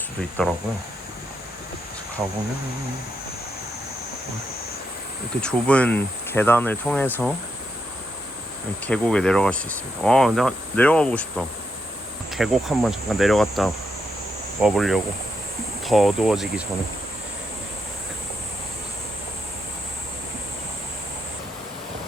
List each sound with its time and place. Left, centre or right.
0.2 s speech: centre
5.4 s speech: centre
8.9 s speech: centre